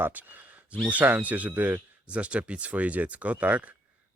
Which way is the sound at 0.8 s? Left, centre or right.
Right.